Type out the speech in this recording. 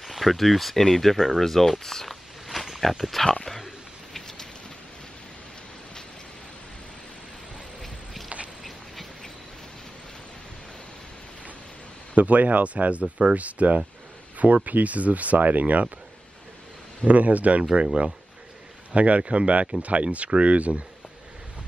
Produce any different results at the top. The playhouse has the first four pieces of siding up, and it has done very well. I got to come back and tighten screws and